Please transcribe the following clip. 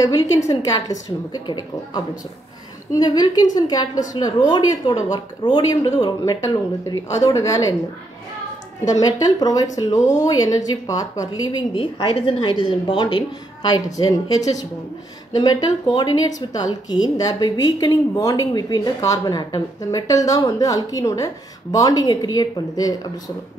Wilkinson catalyst நமக்கு கிடைக்கும் அப்படின்னு சொல்லுவோம். இந்த வில்கின்சன் கேட்டலிஸ்டில் ரோடியத்தோட ஒர்க், ரோடியம்ன்றது ஒரு மெட்டல் உங்களுக்கு தெரியும், அதோட வேலை என்ன? The metal provides a low energy path for leaving the hydrogen-hydrogen bond in hydrogen, HH bond. The metal coordinates with alkene, thereby weakening bonding between the carbon atom. The metal தான் வந்து அல்கீனோட பாண்டிங்கை create பண்ணுது அப்படின்னு சொல்லுவோம்.